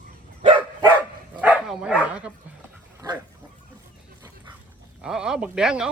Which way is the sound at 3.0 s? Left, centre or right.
Centre.